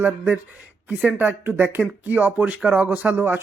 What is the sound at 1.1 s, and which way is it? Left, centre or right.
Speech, right.